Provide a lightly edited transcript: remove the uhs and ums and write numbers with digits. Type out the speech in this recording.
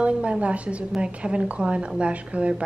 Curling my lashes with my Kevyn Aucoin Lash Curler by